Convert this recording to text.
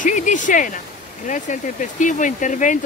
Di scena, grazie al tempestivo intervento.